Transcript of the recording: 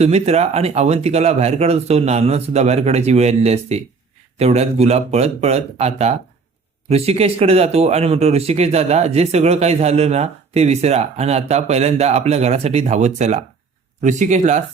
सुमित्रा आणि अवंतिकाला बाहेर काढत असतो. नानांसुद्धा बाहेर काढायची वेळ आलेली असते. तेवढ्यात गुलाब पळत पळत आता ऋषिकेशकडे जातो आणि म्हणतो, ऋषिकेश दादा, जे सगळं काही झालं ना ते विसरा आणि आता पहिल्यांदा आपल्या घरासाठी धावत चला. ऋषिकेशला.